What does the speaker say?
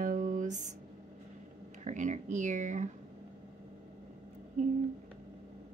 Nose, her inner ear, here.